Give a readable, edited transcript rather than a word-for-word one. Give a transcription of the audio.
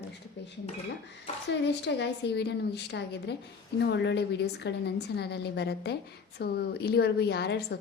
ಅಷ್ಟು ಪೇಷನ್ಸ್ ಇಲ್ಲ. ಸೊ ಇದಿಷ್ಟೇ ಗಾಯ್ಸ್, ಈ ವಿಡಿಯೋ ನಿಮ್ಗೆ ಇಷ್ಟ ಆಗಿದ್ದರೆ ಇನ್ನೂ ಒಳ್ಳೊಳ್ಳೆ ವೀಡಿಯೋಸ್ಗಳು ನನ್ನ ಚಾನಲಲ್ಲಿ ಬರುತ್ತೆ. ಸೊ ಇಲ್ಲಿವರೆಗೂ ಯಾರ್ಯಾರು.